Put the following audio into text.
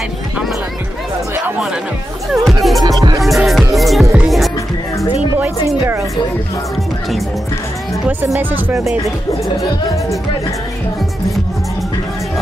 I'm a little nervous, but I want to know. Team boy, team girl. Team boy. What's the message for a baby?